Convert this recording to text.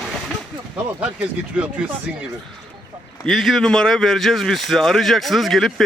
Yok yok. Tamam, herkes getiriyor atıyor sizin gibi. İlgili numarayı vereceğiz biz size. Arayacaksınız gelip.